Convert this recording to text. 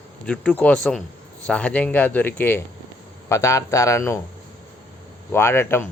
జుట్టు కోసం సహజంగా దొరికే పదార్థాలను వాడటం.